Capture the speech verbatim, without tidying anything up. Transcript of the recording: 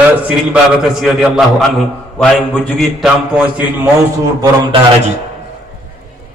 Serigne Babacar Sy radiallahu anhu, waaye mbo jogui tampon Serigne Mansour borom daara ji.